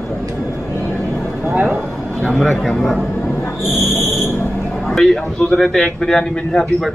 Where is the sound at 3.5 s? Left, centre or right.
Centre.